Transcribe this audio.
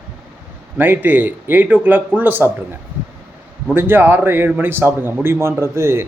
Night 8 o'clockக்குள்ளே சாப்பிட்ருங்க. முடிஞ்சால் 6:30 7 மணிக்கு சாப்பிடுங்க. முடியுமான்றது.